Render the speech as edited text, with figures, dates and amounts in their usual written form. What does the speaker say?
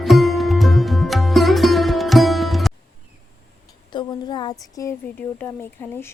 তো বন্ধুরা, আজকের ভিডিওটা আমি এখানেই।